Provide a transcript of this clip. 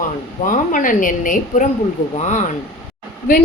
வாமனன் என்னை புறம்புல்குவான்.